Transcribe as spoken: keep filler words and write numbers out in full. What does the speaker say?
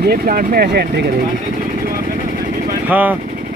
ये प्लांट में ऐसे एंट्री करेगी। हाँ।